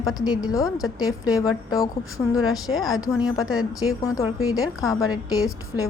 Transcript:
পাতা দিয়ে দিল যাতে ফ্লেভারটাও খুব সুন্দর আসে। আর ধনিয়া পাতা যে কোনো তরকারি দেন খাবারের টেস্ট ফ্লেভার।